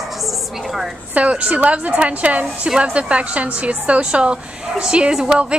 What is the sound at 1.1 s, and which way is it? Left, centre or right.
A woman's voice, right.